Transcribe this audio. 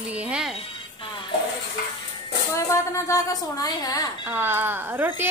लिए हैं। हाँ, कोई बात ना, जाकर सोना ही है। हाँ, रोटी।